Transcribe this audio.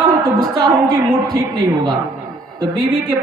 हूं तो गुस्सा होंगी, मूड ठीक नहीं होगा। तो बीवी के।